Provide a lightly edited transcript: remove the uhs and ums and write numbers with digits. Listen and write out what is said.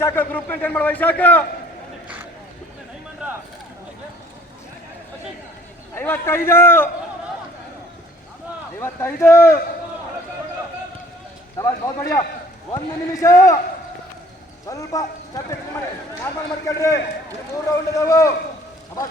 Vaishakha, group maintain ಮಾಡು ವೈಶಾಖ. 55, 55. ಶಬಾಷ್, बहुत बढ़िया. ಒಂದು ನಿಮಿಷ. ಸ್ವಲ್ಪ ಸ್ಟೆಪ್ ಮಾಡಿ, ನಾರ್ಮಲ್ ಮಾಡ್ಕೊಳ್ರಿ. ಇನ್ನು ಮೂರು ರೌಂಡ್ ಅದಾವು. ಶಬಾಷ್.